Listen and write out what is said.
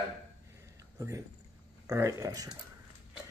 Okay. Alright, Asher.